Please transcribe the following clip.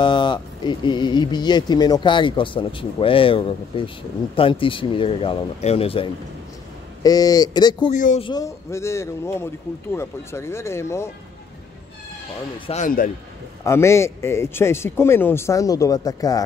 I biglietti meno cari costano 5 euro, capisci? Tantissimi li regalano, è un esempio. Ed è curioso vedere un uomo di cultura, poi ci arriveremo, con i sandali. A me, cioè, siccome non sanno dove attaccare,